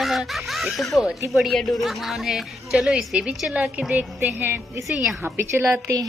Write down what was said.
ये तो बहुत ही बढ़िया डोरेमोन है। चलो इसे भी चला के देखते हैं। इसे यहाँ पे चलाते हैं।